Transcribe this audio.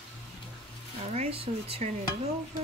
Alright, so we turn it over.